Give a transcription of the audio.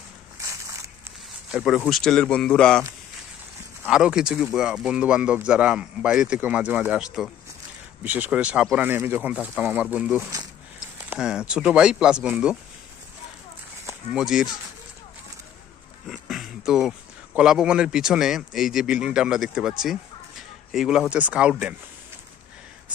এরপরে হোস্টেলের বন্ধুরা, আরও কিছু বন্ধু বান্ধব যারা বাইরে থেকেও মাঝে মাঝে আসতো। বিশেষ করে শাহপরানে আমি যখন থাকতাম, আমার বন্ধু, হ্যাঁ ছোটো ভাই প্লাস বন্ধু মজির। তো কলাভবনের পিছনে এই যে বিল্ডিংটা আমরা দেখতে পাচ্ছি, এইগুলা হচ্ছে স্কাউট ডেন।